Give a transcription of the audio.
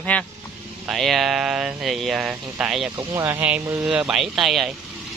Ha. Tại thì hiện tại giờ cũng 27 tây rồi.